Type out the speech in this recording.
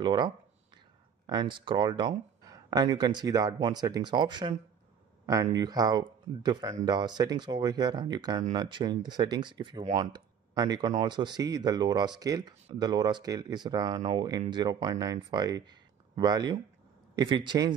LoRA and scroll down, and you can see the advanced settings option, and you have different settings over here, and you can change the settings if you want. And you can also see the LoRA scale. The LoRA scale is now in 0.95 value. If you change